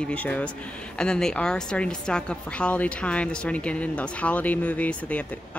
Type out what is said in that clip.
TV shows. And then they are starting to stock up for holiday time. They're starting to get in those holiday movies. So they have the